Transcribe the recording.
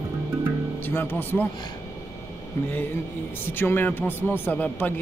Tu veux un pansement? Mais si tu en mets un pansement, ça va pas guérir.